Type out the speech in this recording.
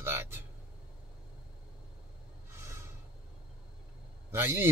That. Now, you